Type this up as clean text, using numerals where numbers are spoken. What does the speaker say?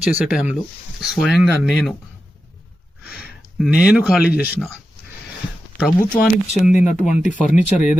చేసే టైంలో స్వయంగా నేను ఖాళీ చేసిన ప్రభుత్వానికి చెందినటువంటి ఫర్నిచర్.